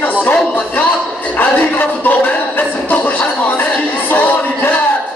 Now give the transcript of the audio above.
Solitaire عريقة في ال domaine لازم تخرج على ال manège. Solitaire.